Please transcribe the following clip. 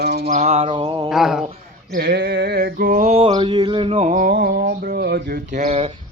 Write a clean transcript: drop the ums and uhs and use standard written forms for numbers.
મારો એ ગોયલનો બ્રજ છે.